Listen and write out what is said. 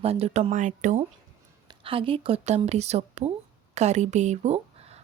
ಒಂದು ಟೊಮ್ಯಾಟೊ, ಹಾಗೆ ಕೊತ್ತಂಬರಿ ಸೊಪ್ಪು, ಕರಿಬೇವು.